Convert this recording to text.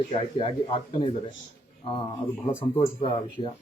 ಆಯ್ಕೆ ಆಗಿ ಆಗ್ತಾನೆ ಇದ್ದಾರೆ. ಅದು ಬಹಳ ಸಂತೋಷದ ವಿಷಯ.